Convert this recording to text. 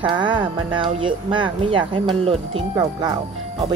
ค่ะมะนาวเยอะมากไม่อยากให้มันหล่นทิ้งเปล่าๆเอาไป